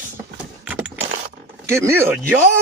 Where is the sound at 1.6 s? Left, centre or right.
Centre.